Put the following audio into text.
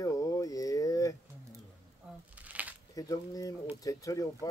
예. 태정님, 제철이 오빠.